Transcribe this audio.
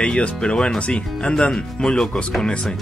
Ellos, pero bueno, sí, andan muy locos con ese.